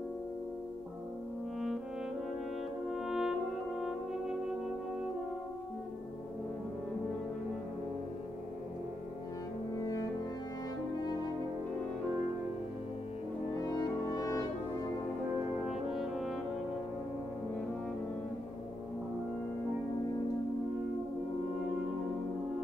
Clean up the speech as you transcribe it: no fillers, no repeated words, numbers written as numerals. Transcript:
(no speech)